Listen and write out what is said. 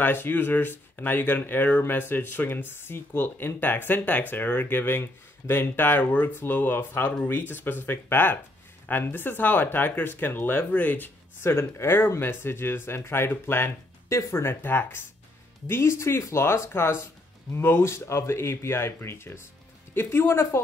Users, and now you get an error message showing an SQL syntax error, giving the entire workflow of how to reach a specific path. And this is how attackers can leverage certain error messages and try to plan different attacks. These three flaws cause most of the API breaches. If you want to follow